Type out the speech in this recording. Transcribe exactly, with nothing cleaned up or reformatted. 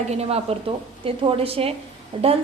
दागिने वापरतो ते थोडेसे डल.